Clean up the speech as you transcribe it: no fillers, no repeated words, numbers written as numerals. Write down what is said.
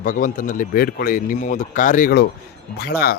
ಭಗವಂತನಲ್ಲಿ ಬೇಡ್ಕೊಳ್ಳಿ. ನಿಮ್ಮ ಒಂದು ಕಾರ್ಯಗಳು ಬಹಳ.